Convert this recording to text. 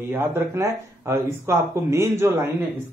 याद रखना है। इसको आपको मेन जो लाइन है।